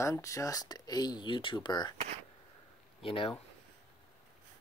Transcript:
I'm just a YouTuber, you know?